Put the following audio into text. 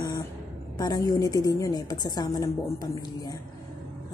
Parang unity din yun eh, pagsasama ng buong pamilya.